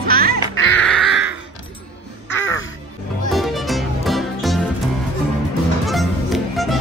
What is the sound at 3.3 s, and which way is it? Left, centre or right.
Music, centre.